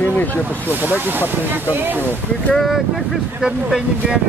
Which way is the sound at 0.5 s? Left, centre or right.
Right.